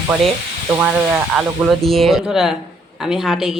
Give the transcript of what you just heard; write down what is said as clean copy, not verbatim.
পরে তোমার আলুগুলো দিয়ে। বন্ধুরা, আমি হাটে।